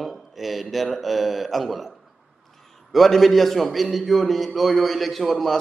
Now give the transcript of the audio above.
E nder Angola. Ɓe waɗi médiation, ɓe inni jooni ɗo yo élection waɗu ma.